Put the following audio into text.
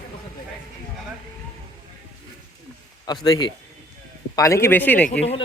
আচ্ছা দেখি, পানি কি বেশি নাকি?